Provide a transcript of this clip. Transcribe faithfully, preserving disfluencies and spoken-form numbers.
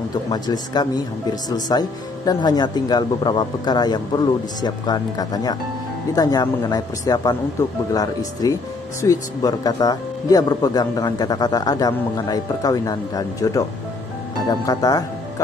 Untuk majlis kami hampir selesai dan hanya tinggal beberapa perkara yang perlu disiapkan, katanya. Ditanya mengenai persiapan untuk bergelar istri, Switch berkata dia berpegang dengan kata-kata Adam mengenai perkawinan dan jodoh. Adam kata,